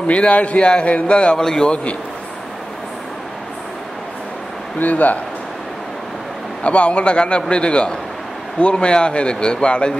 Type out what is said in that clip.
மீனாட்சியாக இருந்தால் அவளுக்கு யோகி. புரியுதா? அப்போ அவங்கள்ட்ட கண்ணு எப்படி இருக்கும்? கூர்மையாக இருக்குது. இப்போ அடைஞ்சி.